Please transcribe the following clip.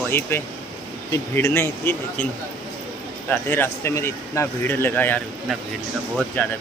वहीं पे इतनी भीड़ नहीं थी, लेकिन आधे रास्ते में इतना भीड़ लगा यार, इतना भीड़ लगा, बहुत ज़्यादा।